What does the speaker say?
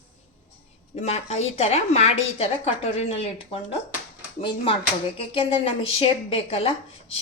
ಈ ಥರ ಮಾಡಿ, ಈ ಥರ ಕಟೋರಿನಲ್ಲಿ ಇಟ್ಕೊಂಡು ಇದು ಮಾಡ್ಕೋಬೇಕು. ಏಕೆಂದರೆ ನಮಗೆ ಶೇಪ್ ಬೇಕಲ್ಲ.